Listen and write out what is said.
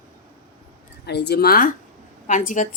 আর এই যে মা পাঞ্চি।